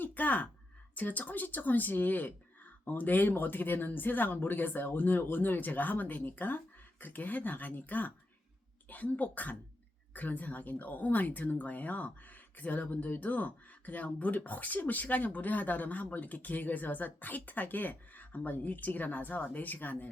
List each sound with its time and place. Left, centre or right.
0.0 s speech: left